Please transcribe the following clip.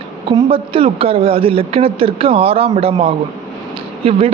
கும்பத்தில் உட்கார்வது அது லக்கினத்திற்கு 6ஆம் இடமாகும். இவ்விடம்.